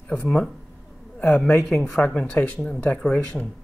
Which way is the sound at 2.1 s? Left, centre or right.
Left.